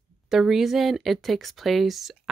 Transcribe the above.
The reason it takes place